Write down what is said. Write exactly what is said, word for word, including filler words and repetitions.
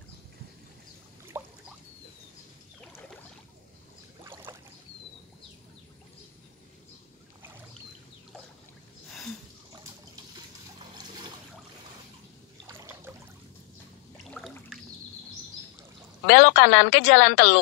Belok kanan ke Jalan Teluk.